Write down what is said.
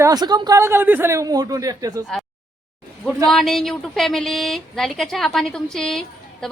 असं कम काळा काळा दिसायला मोहटोंड एकट्याच. Good morning YouTube family. झाली का चहा पाणी तुमची? तर.